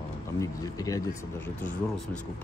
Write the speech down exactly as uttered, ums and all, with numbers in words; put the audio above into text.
Там негде переодеться даже. Это же здорово, смотри, сколько.